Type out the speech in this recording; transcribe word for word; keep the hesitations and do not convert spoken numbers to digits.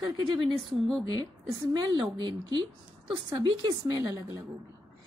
करके जब इन्हें सूंघोगे, स्मेल लोगे इनकी, तो सभी की स्मेल अलग अलग होगी।